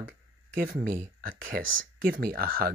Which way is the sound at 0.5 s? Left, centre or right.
Right.